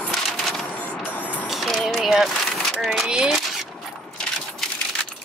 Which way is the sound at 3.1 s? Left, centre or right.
Centre.